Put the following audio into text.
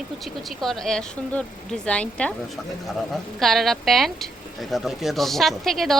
কুচি কুচি করা সুন্দর ডিজাইনটা, সাথে গারারা। গারারা প্যান্ট। এটা থেকে 10 বছর। 7 থেকে 10।